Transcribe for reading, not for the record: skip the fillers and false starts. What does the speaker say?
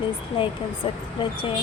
Please like and subscribe చేయండి.